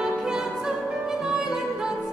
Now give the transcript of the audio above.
Kerze in Eulen.